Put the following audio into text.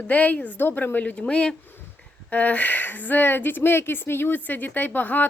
Людей, з добрими людьми, з дітьми, які сміються, дітей багато.